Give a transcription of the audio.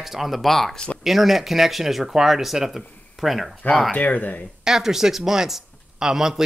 On the box. Internet connection is required to set up the printer. Why? How dare they? After 6 months, a monthly